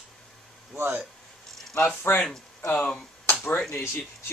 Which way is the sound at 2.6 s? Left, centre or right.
Left.